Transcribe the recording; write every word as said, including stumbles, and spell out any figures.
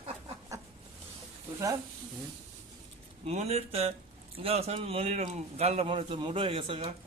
তুষার মনির তো যাওছেন, মনির গালটা মনে তো মুডো হয়ে গেছে গা।